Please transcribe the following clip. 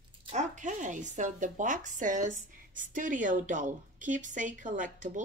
Okay, so the box says Studiodoll, keepsake collectible.